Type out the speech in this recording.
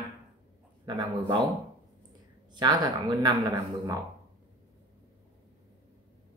Là bằng 14. 6 ta cộng với 5 là bằng 11.